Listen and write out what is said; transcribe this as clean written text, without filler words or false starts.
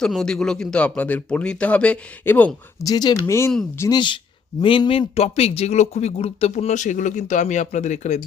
নদীগুলো কিন্তু আপনাদের পড়ে নিতে হবে এবং যে যে মেইন জিনিস, main main topic যেগুলো খুবই গুরুত্বপূর্ণ সেগুলো কিন্তু আমি আপনাদের এখানে।